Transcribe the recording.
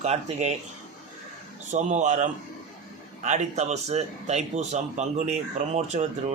Karthigai சோமவாரம், Aadithapasu, Thaipusam, Panguni Brahmotsava.